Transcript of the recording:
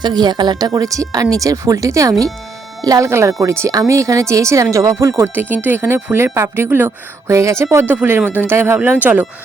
ঘিয়া কালারটা করেছি, আর নিচের ফুলটিতে আমি লাল কালার করেছি। আমি এখানে চেয়েছিলাম জবা ফুল করতে, কিন্তু এখানে ফুলের পাপড়িগুলো হয়ে গেছে পদ্ম ফুলের মতন, তাই ভাবলাম চলো।